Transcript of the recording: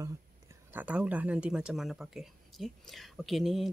Tak tahulah nanti macam mana pakai. Okey, ni.